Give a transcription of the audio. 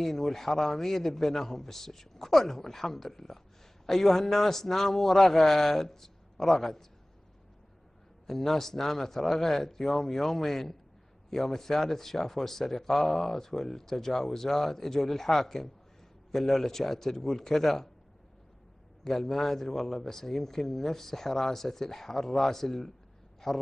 والحرامية ذبيناهم بالسجن كلهم الحمد لله. أيها الناس ناموا رغد رغد. الناس نامت رغد يوم يومين، يوم الثالث شافوا السرقات والتجاوزات، اجوا للحاكم قالوا له أنت تقول كذا؟ قال ما أدري والله، بس يمكن نفس حراسة الحراس.